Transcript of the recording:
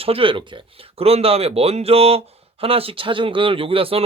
쳐줘요, 이렇게. 그런 다음에 먼저 하나씩 찾은 근을 여기다 써놓.